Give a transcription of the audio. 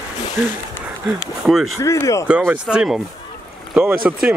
Kužiš? To je ovaj s cimom. To je ovaj sa cimom.